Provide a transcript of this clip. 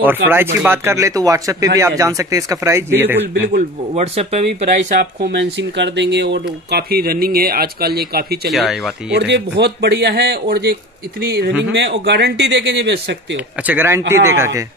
और प्राइस की बात कर ले तो व्हाट्सएप पे भी आप जान सकते हैं इसका प्राइस। बिल्कुल बिल्कुल, व्हाट्सएप पे भी प्राइस आपको मेंशन कर देंगे। और काफी रनिंग है आजकल, ये काफी चल रही है और ये बहुत बढ़िया है और ये इतनी रनिंग में और गारंटी देके ये बेच सकते हो। अच्छा, गारंटी दे करके।